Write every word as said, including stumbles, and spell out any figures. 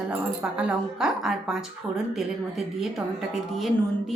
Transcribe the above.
পাকা লঙ্কা আর পাঁচ ফোড়ন তেলের মধ্যে দিয়ে টমেটোকে দিয়ে নুন দিয়ে।